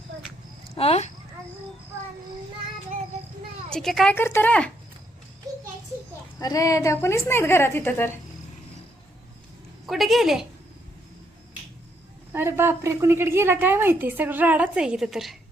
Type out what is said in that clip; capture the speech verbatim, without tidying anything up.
आ? चिके काय करत रा? अरे देवा, कोणीच नाहीत घरात इथं तर. कुठे गेले? अरे बापरे, कुणीकडे गेला काय माहिती. सगळं राडाच आहे इथं तर.